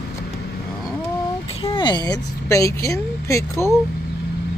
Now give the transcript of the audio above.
Okay, it's bacon, pickle.